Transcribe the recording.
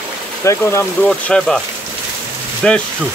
Tego nam było trzeba. Deszczu.